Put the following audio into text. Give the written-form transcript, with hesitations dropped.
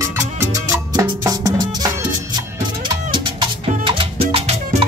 (no speech)